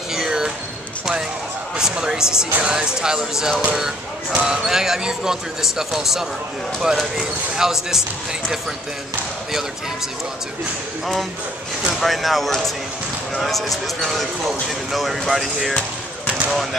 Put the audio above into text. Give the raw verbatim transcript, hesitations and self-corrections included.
Here playing with some other A C C guys, Tyler Zeller. Um, and I, I mean, you've gone through this stuff all summer, Yeah. But I mean, how is this any different than the other camps that you've gone to? Um, because right now we're a team. You know, it's, it's, it's been really cool getting to know everybody here and knowing that.